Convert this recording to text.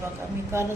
बघा, मी कालच.